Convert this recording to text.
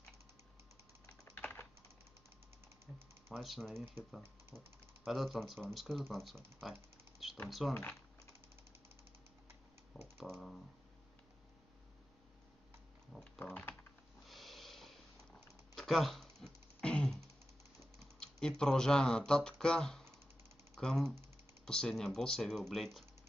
Май си на един хита. Айде да танцувам. Искаш да танцувам? Ай, ще танцуваме. Опа. Опа. Така. И продължаваме нататъка към последния бос, Evil Blade.